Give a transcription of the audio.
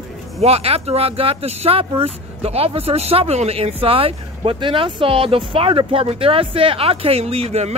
While after I got the shoppers, the officers shopping on the inside, but then I saw the fire department there. I said, I can't leave them.